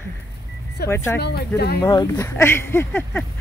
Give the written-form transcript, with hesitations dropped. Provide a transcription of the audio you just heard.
What's that? Like getting mugged.